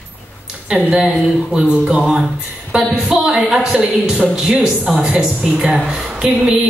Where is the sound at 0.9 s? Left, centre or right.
Centre.